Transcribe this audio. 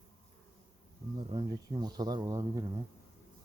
Bunlar önceki yumurtalar olabilir mi?